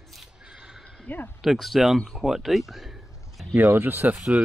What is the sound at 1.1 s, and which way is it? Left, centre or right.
Speech, left.